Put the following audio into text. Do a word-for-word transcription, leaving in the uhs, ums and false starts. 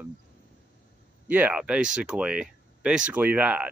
Yeah, basically, basically that.